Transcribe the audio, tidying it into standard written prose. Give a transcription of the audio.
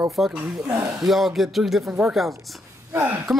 Bro, fuck it. We all get 3 different workouts. Come